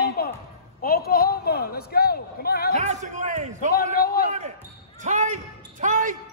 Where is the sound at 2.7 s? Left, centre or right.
Right.